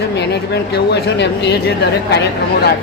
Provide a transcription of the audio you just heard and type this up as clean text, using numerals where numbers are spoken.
Management કેવું હોય છે ને એમને એ જે દરેક કાર્યક્રમો રાખે.